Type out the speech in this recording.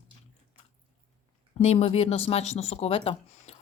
Неймовірно смачно, соковито.